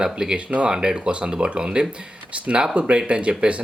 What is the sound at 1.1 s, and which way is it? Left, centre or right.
Speech, right.